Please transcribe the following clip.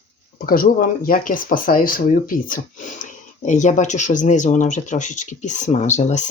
Покажу вам, як я спасаю свою піцу. Я бачу, що знизу вона вже трошечки підсмажилась.